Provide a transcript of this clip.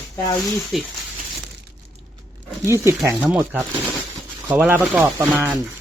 9 20 20 แผงทั้งหมดครับ ขอเวลาประกอบประมาณ